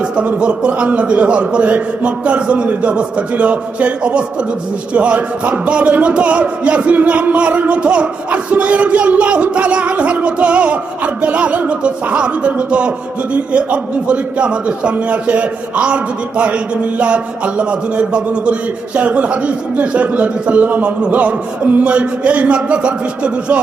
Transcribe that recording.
ইসলামের উপর কোরআন নাযিল হওয়ার পরে মক্কার জমিনের যে অবস্থা ছিল সেই অবস্থা যদি সৃষ্টি হয়, খাব্বাবের মতো, ইয়াসির ইবনে আম্মারের মতো, আর সুমাইয়া রাদিয়াল্লাহু তাআলা আনহার মতো, আর বেলালের মতো সাহাবীদের মতো যদি এই অগ্নি পরীক্ষা আমাদের সামনে আসে, আর যদি কায়েদ মিল্লাত আল্লামা জুনায়েদ বাবুনগরী, শাইখুল হাদিস ইবনে শাইখুল হাদিস আল্লামা মামুনুল হক, এই মাদ্রাসার পৃষ্ঠপোষক।